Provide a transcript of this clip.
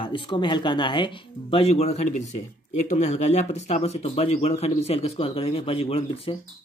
इसको हमें हल करना है वज्र गुणनखंड विधि से। एक तो हमने हल कर लिया प्रतिस्थापन से, तो वज्र गुणनखंड विधि से हल इसको हल करेंगे वज्र गुणन विधि से।